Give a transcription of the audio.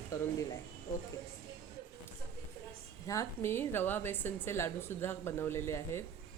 करून दिला आहे. ओके. ह्यात मी रवा बेसनचे लाडूसुद्धा बनवलेले आहेत.